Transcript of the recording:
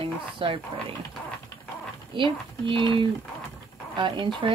So pretty. If you are interested.